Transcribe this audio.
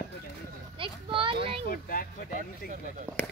Next bowling. Foot, back foot, anything.